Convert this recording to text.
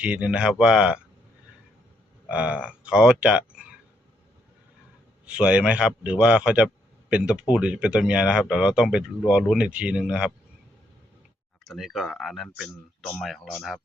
ทีนึงนะครับว่า เขาจะ สวยไหมครับ หรือว่าเขาจะเป็นตัวผู้หรือจะเป็นตัวเมียนะครับเดี๋ยวเราต้องไปรอลุ้นอีกทีหนึ่งนะครับ ตอนนี้ก็อันนั้นเป็นตัวใหม่ของเรานะครับ